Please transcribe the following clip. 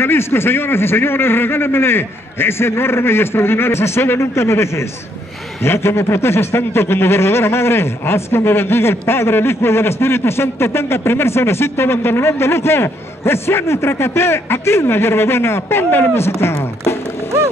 Jalisco, señoras y señores, regálenmele ese enorme y extraordinario. Si solo nunca me dejes, ya que me proteges tanto como verdadera madre, haz que me bendiga el Padre, el Hijo y el Espíritu Santo. Tenga primer sonecito, bandolón de lujo, que suene y tracate aquí en la Hierbabuena. Póngale música.